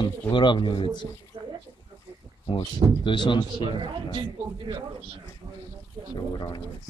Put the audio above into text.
Выравнивается. Вот. То есть он все выравнивается.